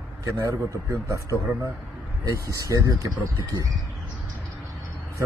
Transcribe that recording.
Και ένα έργο το οποίο ταυτόχρονα έχει σχέδιο και προοπτική.